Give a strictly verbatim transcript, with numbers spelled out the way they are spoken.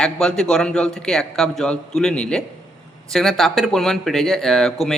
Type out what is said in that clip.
এক বালতি গরম জল থেকে এক কাপ জল তুলে নিলে সেখানে তাপের পরিমাণ বেড়ে যায়, কমে।